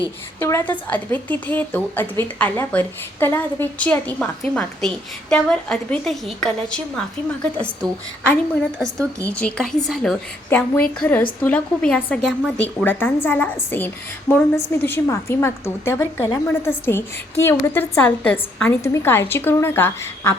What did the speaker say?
तेवढ्यातच अद्वैत तिथे येतो. अद्वैत आल्यावर कला अद्वैतची आधी माफी मागते. त्यावर अद्वैतही कलाची माफी मागत असतो आणि म्हणत असतो की जे काही झालं त्यामुळे खरंच तुला खूप ह्या सगळ्यामध्ये ओढाताण झाला असेल, म्हणूनच मी तुझी माफी मागतो. त्यावर कला म्हणत असते की एवढं तर चालतंच आणि तुम्ही काळजी करू नका.